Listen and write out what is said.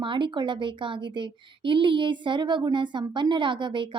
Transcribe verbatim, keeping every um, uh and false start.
ಮಾಡಿಕೊಳ್ಳಬೇಕಾಗಿದೆ. ಇಲ್ಲಿಯೇ ಸರ್ವಗುಣ ಸಂಪನ್ನರಾಗಬೇಕಾಗಿದೆ.